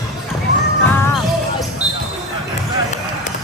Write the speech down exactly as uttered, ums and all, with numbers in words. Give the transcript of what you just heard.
Stop.